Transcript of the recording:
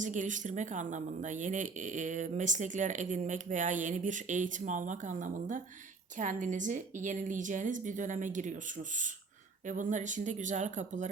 Geliştirmek anlamında, yeni meslekler edinmek veya yeni bir eğitim almak anlamında kendinizi yenileyeceğiniz bir döneme giriyorsunuz. Ve bunlar için de güzel kapılar.